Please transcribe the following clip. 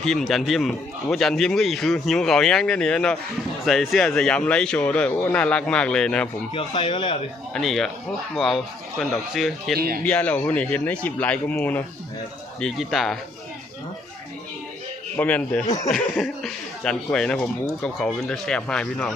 พิมพ์จันพิมพ์โอ้จันพิมพ์ก็อีกคือหิวเขาวแห้งเนี่ยนี่เนาะใส่เสื้อสยามไลท์โชว์ด้วยโอ้น่ารักมากเลยนะครับผม เกือบใส่มาแล้วดิ อันนี้ก็โอ้บ่เอาเพิ่นดอกซื้อเห็นเบียร์แล้วผู้นี่เห็นในคลิปหลายกว่าหมู่เนาะ ดีกีตาร์ บ่แม่นเด้อ จานกล้วยนะผมอู้กับเขาวเป็นตาแซ่บให้พี่น้อง